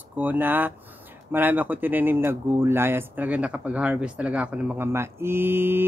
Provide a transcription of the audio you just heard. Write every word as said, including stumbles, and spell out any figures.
Ko na marami ako tinanim na gulay. As talaga nakapag-harvest talaga ako ng mga mais.